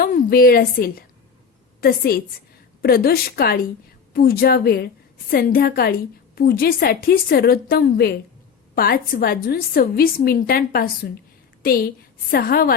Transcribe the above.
वेळ असेल. तसेच प्रदोषकाळी पूजा वेळ, संध्याकाळी पूजेसाठी सर्वोत्तम वेळ 5 वाजून 26 मिनिटांपासून ते 6.